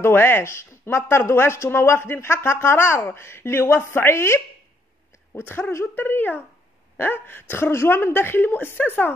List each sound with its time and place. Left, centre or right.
0.0 s a woman's voice: left
5.9 s a woman's voice: left